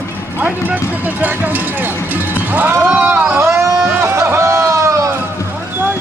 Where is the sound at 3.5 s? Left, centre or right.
Right.